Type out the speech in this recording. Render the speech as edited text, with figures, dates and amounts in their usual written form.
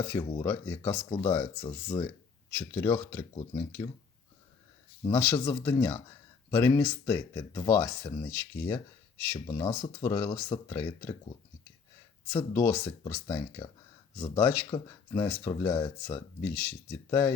Фігура, яка складається з чотирьох трикутників. Наше завдання — перемістити два сірнички, щоб у нас утворилося три трикутники. Це досить простенька задачка, з нею справляється більшість дітей.